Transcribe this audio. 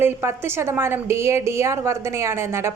10% DA DR വർധനയാണ്.